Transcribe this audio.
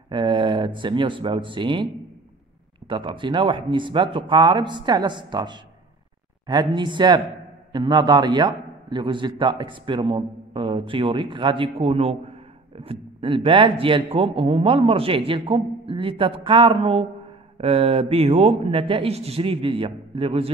997 تعطينا واحد النسبة تقارب 6 على 16. هاد النسب النظرية، les résultats expérimentaux théoriques، غادي يكونوا في البال ديالكم، هما المرجع ديالكم اللي تتقارنوا بهم النتائج التجريبية. Les.